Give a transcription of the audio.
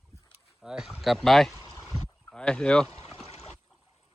ไป กลับไป ไปเร็ว